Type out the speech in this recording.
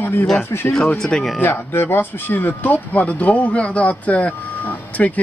Die wasmachine. Die grote dingen. Ja, de wasmachine top, maar de droger dat twee keer.